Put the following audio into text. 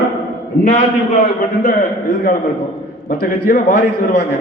அதிமுக மட்டும்தான் எதிர்காலம் இருக்கும். மற்ற கட்சியில வாரிசு வருவாங்க.